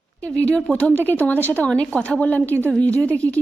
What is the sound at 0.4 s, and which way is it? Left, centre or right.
A woman's voice, left.